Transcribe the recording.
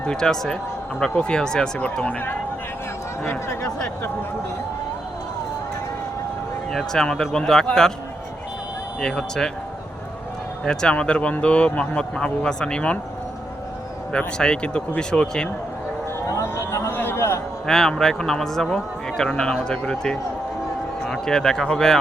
দুইটা আছে, আমরা কফি হাউসে আছি বর্তমানে। হ্যাঁ, এ হচ্ছে আমাদের বন্ধু আক্তার, এ হচ্ছে আমাদের বন্ধু মোহাম্মদ মাহবুব হাসান ইমন, ব্যবসায়ী কিন্তু খুবই শৌখিন। হ্যাঁ, আমরা এখন নামাজে যাব, এই কারণে নামাজের বিরতি। ওকে, দেখা হবে।